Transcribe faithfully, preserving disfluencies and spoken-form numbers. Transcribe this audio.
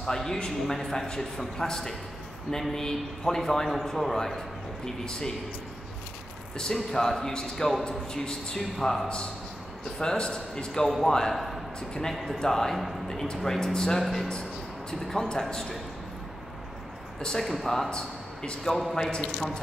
Are usually manufactured from plastic, namely polyvinyl chloride, or P V C. The SIM card uses gold to produce two parts. The first is gold wire to connect the die, the integrated circuit, to the contact strip. The second part is gold-plated contact.